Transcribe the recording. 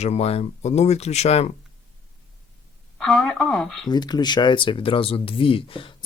Нажимаємо одну, відключаємо, Power off. Відключається відразу дві.